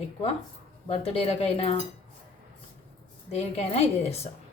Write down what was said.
ఎక్కువ బర్త్డేలకైనా దేనికైనా ఇదే చేస్తాం.